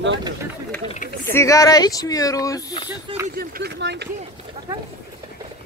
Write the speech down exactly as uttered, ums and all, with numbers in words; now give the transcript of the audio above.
Sigara içmiyoruz. Bir şey söyleyeceğim kız manken. Bakar mısın?